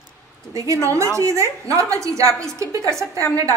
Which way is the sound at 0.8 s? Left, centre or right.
Right.